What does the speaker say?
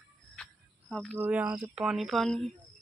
अब यहाँ से पानी पानी।